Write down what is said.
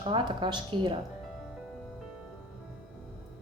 Така шкіра.